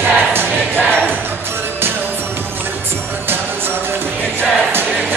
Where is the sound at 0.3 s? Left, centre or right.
Right.